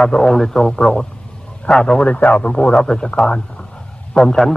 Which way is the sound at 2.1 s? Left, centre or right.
Left.